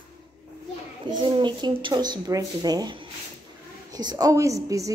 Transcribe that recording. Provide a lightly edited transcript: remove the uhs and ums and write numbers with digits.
He's in making toast bread there. He's always busy.